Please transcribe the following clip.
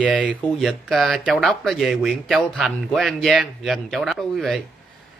Về khu vực Châu Đốc đó, về huyện Châu Thành của An Giang, gần Châu Đốc đó quý vị.